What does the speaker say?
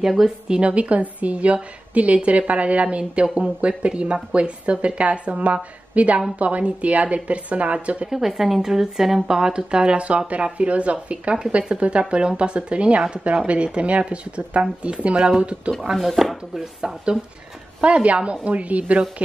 Di Agostino vi consiglio di leggere parallelamente o comunque prima questo, perché insomma vi dà un po' un'idea del personaggio, perché questa è un'introduzione un po' a tutta la sua opera filosofica, che questo purtroppo l'ho un po' sottolineato, però vedete mi era piaciuto tantissimo, l'avevo tutto annotato, glossato. Poi abbiamo un libro che